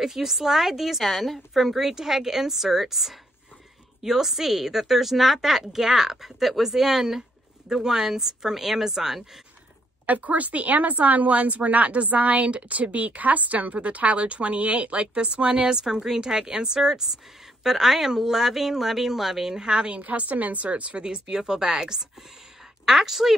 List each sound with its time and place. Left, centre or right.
0.0 s a woman's voice: centre
1.8 s a woman's voice: centre
10.0 s a woman's voice: right
17.6 s a woman's voice: centre
19.5 s speech: right
19.9 s a woman's voice: right
20.7 s a woman's voice: right
21.0 s speech: right
22.8 s a woman's voice: centre